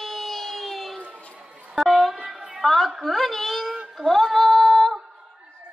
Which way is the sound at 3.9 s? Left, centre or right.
Centre.